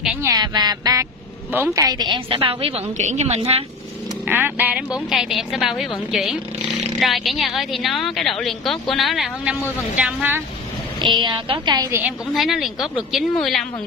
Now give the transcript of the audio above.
Cả nhà và 3 4 cây thì em sẽ bao phí vận chuyển cho mình ha. Đó, 3 đến 4 cây thì em sẽ bao phí vận chuyển. Rồi cả nhà ơi, thì nó cái độ liền cốt của nó là hơn 50% ha. Thì có cây thì em cũng thấy nó liền cốt được 95%.